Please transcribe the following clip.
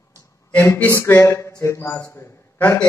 MP square છેદમાં R square, કારણ કે.